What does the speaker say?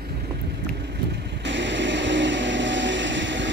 (no speech)